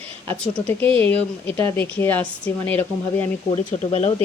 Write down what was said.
আর ছোটো থেকেই এটা দেখে আসছি, মানে এরকমভাবেই আমি করি, ছোটোবেলাও।